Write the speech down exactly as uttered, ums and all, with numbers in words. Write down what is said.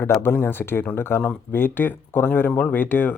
ഡബിളും ഞാൻ സെറ്റ് ചെയ്തിട്ടുണ്ട്. കാരണം വെയിറ്റ് കുറഞ്ഞു വരുമ്പോൾ വെയിറ്റ്.